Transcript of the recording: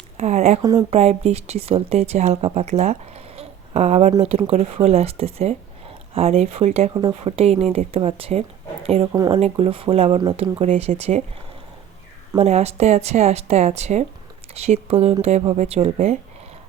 আর এখনও প্রায় বৃষ্টি চলতেছে হালকা পাতলা, আবার নতুন করে ফুল আসতেছে। আর এই ফুলটা এখনও ফুটেই নি, দেখতে পাচ্ছেন এরকম অনেকগুলো ফুল আবার নতুন করে এসেছে, মানে আসতে আছে আসতে আছে, শীত পর্যন্ত এভাবে চলবে।